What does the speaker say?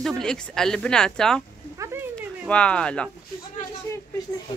Double XL البنات. Voilà.